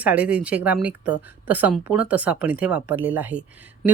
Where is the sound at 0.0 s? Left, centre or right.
Centre.